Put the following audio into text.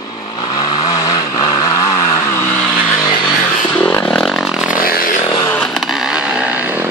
(no speech)